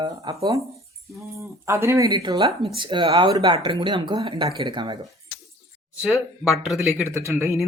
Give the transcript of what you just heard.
അപ്പോൾ അതിന് വേണ്ടിയിട്ടുള്ള മിക്സ് ആ ഒരു ബാറ്ററും കൂടി നമുക്ക് ഉണ്ടാക്കിയെടുക്കാം വേഗം. കുറച്ച് ബട്ടർ ഇതിലേക്ക് എടുത്തിട്ടുണ്ട്. ഇനി